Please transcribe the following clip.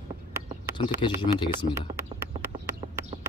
선택해 주시면 되겠습니다.